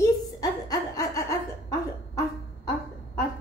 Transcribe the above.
Is.